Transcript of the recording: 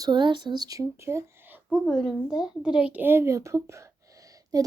Sorarsanız çünkü bu bölümde direkt ev yapıp.